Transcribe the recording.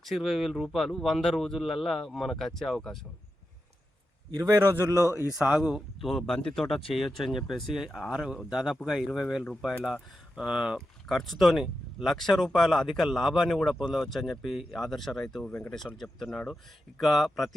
1,20,000 రూపాయలు 100 రోజులల్లా మనకు వచ్చే అవకాశం ఉంది. 20 రోజుల్లో ఈ సాగు బంతి తోట చేయొచ్చు అని చెప్పేసి దాదాపుగా 20,000 రూపాయల ఖర్చుతోని 1,00,000 రూపాయల అధిక లాభాన్ని కూడా పొందవచ్చు అని చెప్పి ఆదర్శ రైతు వెంకటేశ్వర్లు చెప్తున్నాడు. ఇక ప్రతి